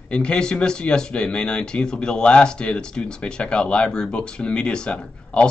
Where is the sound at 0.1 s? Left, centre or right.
Centre.